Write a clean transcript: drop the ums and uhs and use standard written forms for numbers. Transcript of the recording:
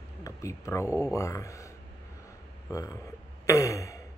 12 Pro បាទ។